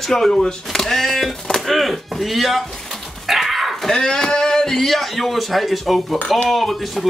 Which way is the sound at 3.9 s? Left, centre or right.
Centre.